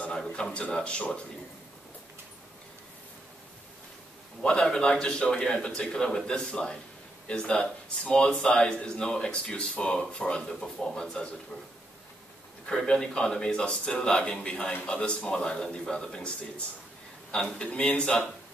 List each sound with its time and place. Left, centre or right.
0.0 s speech: left
4.4 s a man's voice: centre
12.6 s a man's voice: centre